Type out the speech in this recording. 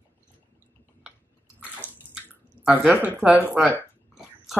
I definitely taste like.